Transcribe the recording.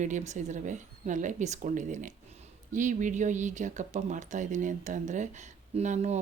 Medium size ರವೆನಲ್ಲೇ ಬೀಸ್ಕೊಂಡಿದ್ದೀನಿ. ಈ video ಈಗ ಯಾಕಪ್ಪ ಮಾಡ್ತಾಯಿದ್ದೀನಿ ಅಂತ ಅಂದರೆ, ನಾನು.